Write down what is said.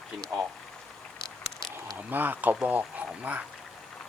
กลิ่นออก หอมมากเขาบอกหอมมาก